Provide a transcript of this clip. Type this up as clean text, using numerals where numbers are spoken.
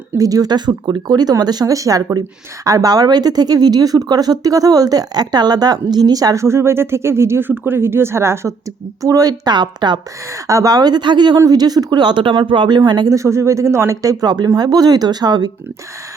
ভিডিওটা শ্যুট করি তোমাদের সঙ্গে শেয়ার করি। আর বাবার বাড়িতে থেকে ভিডিও শ্যুট করা সত্যি কথা বলতে একটা আলাদা জিনিস, আর শ্বশুর বাড়িতে থেকে ভিডিও শ্যুট করে ভিডিও ছাড়া সত্যি পুরোই টাপ টাপ। বাবার বাড়িতে থাকি যখন ভিডিও শ্যুট করি অতটা আমার প্রবলেম হয় না, কিন্তু শ্বশুর বাড়িতে কিন্তু অনেকটাই প্রবলেম হয়, বোঝোই তো স্বাভাবিক।